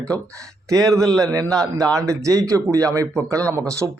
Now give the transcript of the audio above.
தேர்தலில் நின்னா இந்த ஆண்டு ஜெயிக்கக்கூடிய அமைப்புகள் நமக்கு.